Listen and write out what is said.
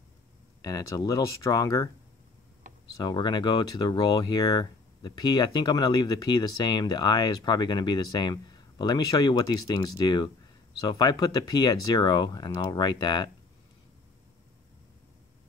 And it's a little stronger. So we're going to go to the roll here. The P, I think I'm going to leave the P the same. The I is probably going to be the same. But let me show you what these things do. So if I put the P at 0, and I'll write that.